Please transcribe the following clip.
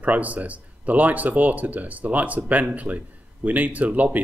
Process. The likes of Autodesk, the likes of Bentley, we need to lobby.